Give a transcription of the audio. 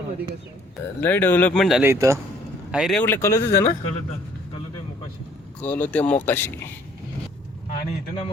लय डेव्हलपमेंट झाले इथं. एरिया कुठले? कलोतेच आहे ना? कलोते मोकाशी. कलोते मोकाशी. आणि इथे ना.